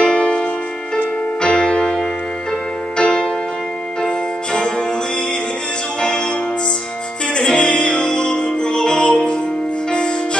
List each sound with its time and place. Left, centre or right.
0.0 s music: left
1.6 s music: centre
5.9 s music: left
7.5 s music: left